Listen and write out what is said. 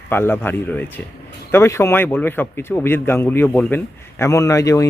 পাল্লা ভারী রয়েছে। তবে সময় বলবে সব কিছু। অভিজিৎ গাঙ্গুলিও বলবেন, এমন নয় যে উনি